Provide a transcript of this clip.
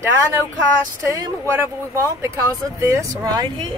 dino costume, whatever we want, because of this right here.